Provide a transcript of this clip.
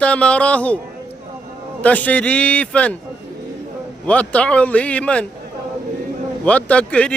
തമറഹു തശ്രീഫൻ വതഅളീമൻ.